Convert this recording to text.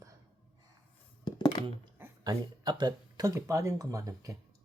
아니, 앞에 턱이 빠진 것만 할게.